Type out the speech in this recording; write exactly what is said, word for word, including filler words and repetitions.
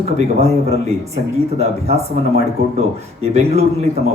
ಕವಿ ಗವಾಯಿ ಅವರಲ್ಲಿ ಸಂಗೀತದ ಅಭ್ಯಾಸವನ್ನು ಮಾಡಿಕೊಂಡು ಈ ಬೆಂಗಳೂರಿನಲ್ಲಿ ತಮ್ಮ.